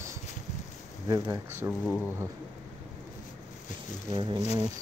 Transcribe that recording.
Vibex Arula. This is very nice.